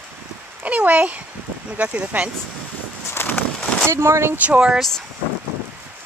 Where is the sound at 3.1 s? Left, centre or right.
Left.